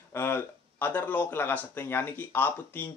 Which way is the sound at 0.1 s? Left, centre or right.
Left.